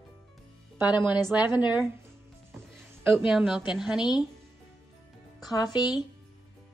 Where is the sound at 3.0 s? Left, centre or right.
Centre.